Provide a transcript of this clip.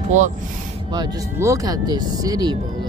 Port. But just look at this city, bro.